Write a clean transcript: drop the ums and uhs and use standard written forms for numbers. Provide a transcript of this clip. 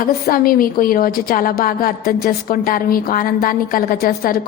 భాగస్వామి మీకు ఈ రోజు చాలా బాగా అర్థం చేసుకుంటారు. మీకు ఆనందాన్ని కలగజేస్తారు.